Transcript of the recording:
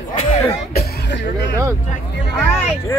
All right.